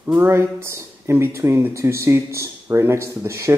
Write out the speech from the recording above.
Right in between the two seats, right next to the shift.